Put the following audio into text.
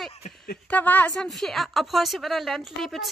Der var altså en fjer, og prøv at se, hvad der landede lige.